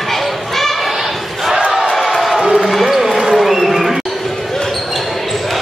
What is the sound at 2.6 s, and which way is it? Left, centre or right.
Basketball bounce, centre.